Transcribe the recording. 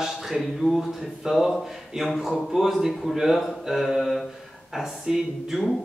Très lourd, très fort, et on propose des couleurs assez doux.